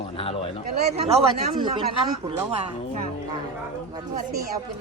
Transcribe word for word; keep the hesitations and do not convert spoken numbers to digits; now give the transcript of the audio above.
ห้าร้อยเนาะ ก็เลยทำ เราว่าจะซื้อเป็นพันผุนแล้วว่า โอ้ ค่ะ งวดนี้เอาเป็น